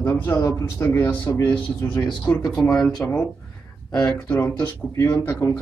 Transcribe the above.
Dobrze, ale oprócz tego ja sobie jeszcze zużyję skórkę pomarańczową, którą też kupiłem, taką.